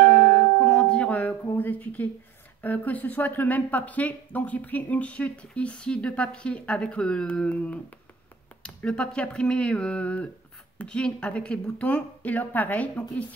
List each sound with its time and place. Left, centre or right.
0.0 s music: left
1.6 s speech: left